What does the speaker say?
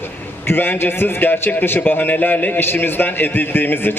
Güvencesiz, gerçek dışı bahanelerle işimizden edildiğimiz için.